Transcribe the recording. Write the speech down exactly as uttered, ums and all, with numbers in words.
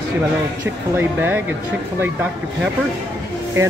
See my little Chick-fil-A bag and Chick-fil-A Doctor Pepper. And